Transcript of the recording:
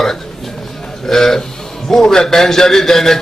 Bu ve benzeri dernek.